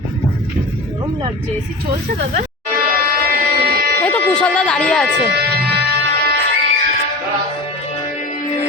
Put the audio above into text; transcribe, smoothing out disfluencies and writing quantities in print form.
গরম লাগছে, এসি চলছে দাদা? এই তো কুশলদা দাঁড়িয়ে আছে।